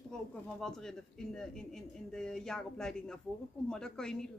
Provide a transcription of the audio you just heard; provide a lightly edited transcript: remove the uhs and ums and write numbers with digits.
Gesproken van wat er in de jaaropleiding naar voren komt, maar dat kan je in ieder